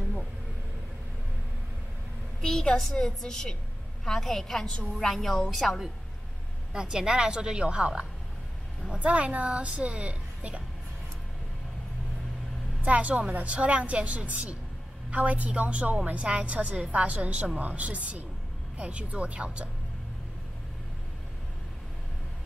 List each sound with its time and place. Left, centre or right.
2.4 s a woman's voice: centre
6.7 s a woman's voice: centre
12.8 s a woman's voice: right